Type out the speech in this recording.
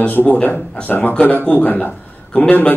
Subuh dan asar, maka lakukanlah. Kemudian.